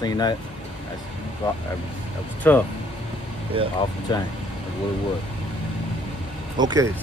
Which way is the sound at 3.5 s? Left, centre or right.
Centre.